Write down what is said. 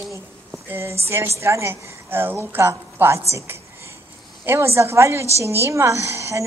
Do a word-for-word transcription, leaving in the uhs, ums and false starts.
S lijeve strane Luka Pacek. Evo, zahvaljujući njima.